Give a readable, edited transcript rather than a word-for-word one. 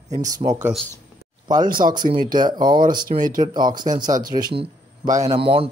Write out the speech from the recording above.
in smokers. Pulse oximeter overestimated oxygen saturation by an amount